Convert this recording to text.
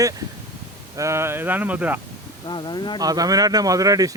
ഏതാണ് മധുര? തമിഴ്നാട്ടിന്റെ മധുര.